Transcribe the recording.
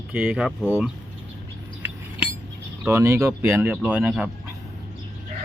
โอเคครับผม ตอนนี้ก็เปลี่ยนเรียบร้อยนะครับ